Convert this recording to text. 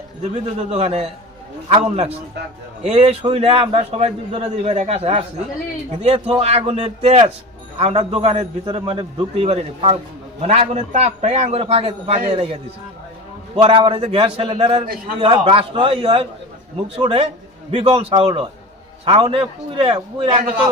যে বিদ্যুতের দোকানে আগুন লাগছে, এই শুইলে আমরা সবাই দৌড়াদৌড়ি করে কাছে আসছি, কিন্তু এত আগুনের তেজ আমরা দোকানের ভিতরে মানে ঢুকতেই পারিনি। মানে আগুনের তাপটাই আঙ্গুরে ফাঁকে ফাঁকে রেখে দিছে। পরে আবার এই যে গ্যাস সিলিন্ডারের ই হয়, ব্রাস্ট হয়, ই হয়, মুখ ছুটে বিগম সাউন্ড হয়, সাউন্ডে পুরে পুরে আগুন।